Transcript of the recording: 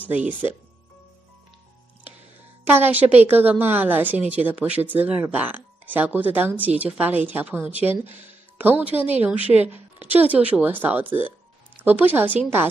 的意思。大概是被哥哥骂了，心里觉得不是滋味吧。小姑子当即就发了一条朋友圈，朋友圈的内容是：这就是我嫂子，我不小心打。